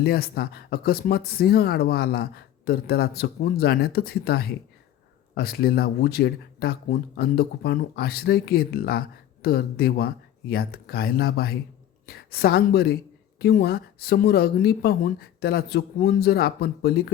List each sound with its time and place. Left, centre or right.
0.0 s speech: left